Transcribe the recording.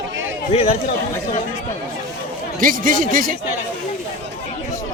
తీసి తీసి తీసి.